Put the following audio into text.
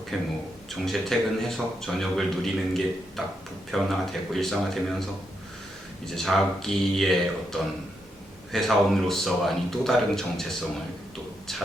이렇게 뭐 정시에 퇴근해서 저녁을 누리는 게 딱 보편화되고 일상화되면서 이제 자기의 어떤 회사원으로서가 아닌 또 다른 정체성을 또.